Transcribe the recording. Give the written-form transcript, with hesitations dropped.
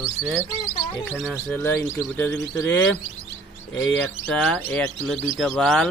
এখানে আসলে ইনকিউবেটরের ভিতরে এই একটা হলো দুইটা বাল।